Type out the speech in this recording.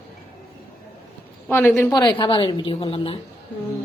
অনেকদিন পরে খাবারের ভিডিও করলাম না।